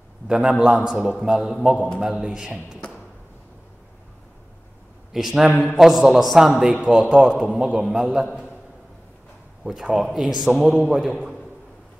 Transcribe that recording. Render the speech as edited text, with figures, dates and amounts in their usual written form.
De nem láncolok magam mellé senkit. És nem azzal a szándékkal tartom magam mellett, hogyha én szomorú vagyok,